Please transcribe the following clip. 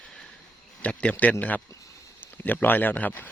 จัดเตรียมเต้นนะครับ เรียบร้อยแล้วนะครับ